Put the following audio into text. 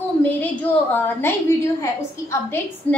मेरे जो नई वीडियो है उसकी अपडेट्स।